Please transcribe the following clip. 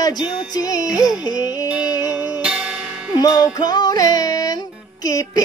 有志，無可能佢